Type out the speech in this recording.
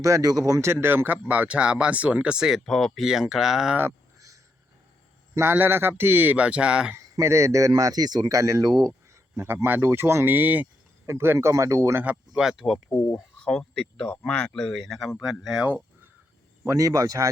เพื่อนอยู่กับผมเช่นเดิมครับบ่าวชาบ้านสวนเกษตรพอเพียงครับ นานแล้วนะครับที่บ่าวชาไม่ได้เดินมาที่ศูนย์การเรียนรู้นะครับ มาดูช่วงนี้เพื่อนๆก็มาดูนะครับ ว่าถั่วพูเขาติดดอกมากเลยนะครับเพื่อนๆแล้ว วันนี้บ่าวชา